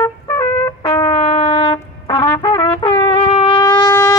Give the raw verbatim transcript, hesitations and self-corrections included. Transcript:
(no speech)